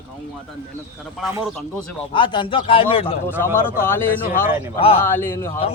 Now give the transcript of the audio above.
ઘઉં આટા મહેનત કરે, પણ અમારો ધંધો છે બાપુ. આ ધંધો કાયમી. અમારો ધંધો છે. અમારો તો હાલે એનું હારો, ના હાલે એનું હારો.